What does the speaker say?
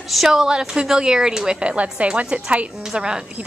show a lot of familiarity with it, let's say. Once it tightens around, he